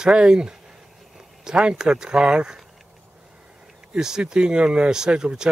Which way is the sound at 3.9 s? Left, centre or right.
Centre.